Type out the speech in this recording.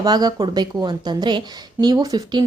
ಯಾವಾಗ ಕೊಡಬೇಕು ಅಂತಂದರೆ ನೀವು 15.